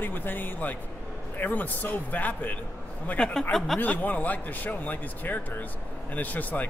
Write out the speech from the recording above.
With any, like, everyone's so vapid. I'm like, I really want to like this show and like these characters, and it's just like.